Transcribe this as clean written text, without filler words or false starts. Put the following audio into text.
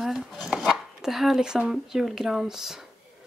Det här liksom julgrans.